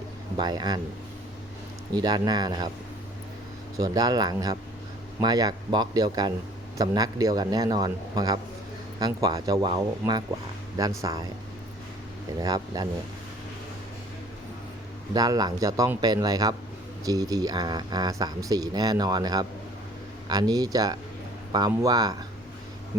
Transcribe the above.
ไบอัน นี่ด้านหน้านะครับ ส่วนด้านหลังครับ มาจากบล็อกเดียวกันสำนักเดียวกันแน่นอนนะครับ ข้างขวาจะเว้ามากกว่าด้านซ้าย เห็นไหมครับ ด้านนี้ ด้านหลังจะต้องเป็นอะไรครับ GTR R34 แน่นอนนะครับ อันนี้จะปั๊มว่า